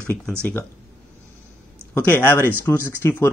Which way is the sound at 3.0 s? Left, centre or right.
Left.